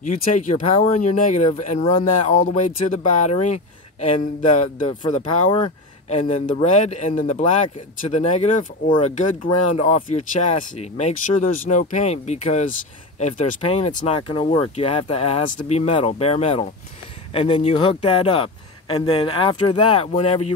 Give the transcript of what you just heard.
You take your power and your negative and run that all the way to the battery and the for the power, and then the red and then the black to the negative, or a good ground off your chassis. Make sure there's no paint, because if there's paint, it's not going to work. It has to be metal, bare metal. And then you hook that up. And then after that, whenever you